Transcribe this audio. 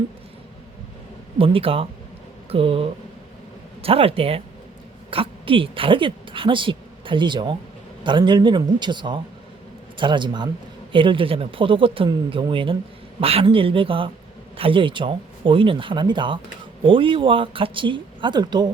뭡니까? 자랄 때 각기 다르게 하나씩 달리죠. 다른 열매는 뭉쳐서 자라지만 예를 들자면 포도 같은 경우에는 많은 열매가 달려 있죠. 오이는 하나입니다. 오이와 같이 아들도.